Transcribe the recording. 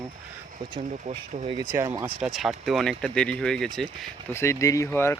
প্রচণ্ড কষ্ট হয়ে গেছে, আর মাছটা ছাড়তেও অনেকটা দেরি হয়ে গেছে। তো সেই দেরি হওয়ার